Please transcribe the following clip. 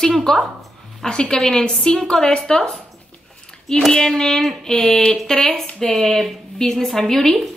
5, así que vienen 5 de estos y vienen 3 de Business and Beauty.